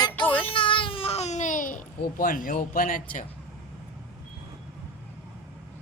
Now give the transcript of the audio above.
Mummy. Open, એ open જ છે.